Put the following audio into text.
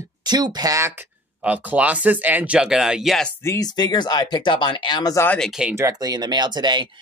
2-pack of Colossus and Juggernaut. Yes, these figures I picked up on Amazon. It came directly in the mail today.